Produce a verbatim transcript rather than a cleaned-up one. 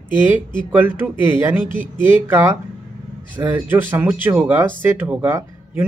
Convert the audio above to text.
A equal to ए, यानी कि ए का जो समुच्चय होगा, सेट होगा।